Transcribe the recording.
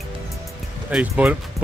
He's